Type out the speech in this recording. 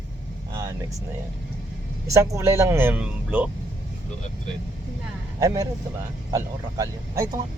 Ah, next na yan. Isang kulay lang yan, blue? Blue at red. Na. Ay, meron ito ba? Kala ko rakal yun. Ay, ito nga.